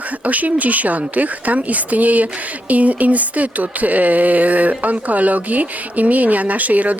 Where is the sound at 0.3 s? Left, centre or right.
Right.